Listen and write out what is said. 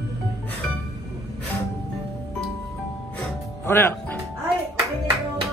あれ。はい、おめでとう。